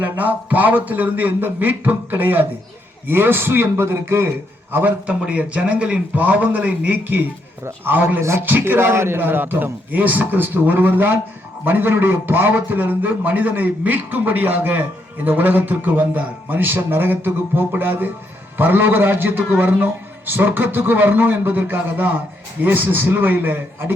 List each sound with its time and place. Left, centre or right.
0.0 s a man's voice: right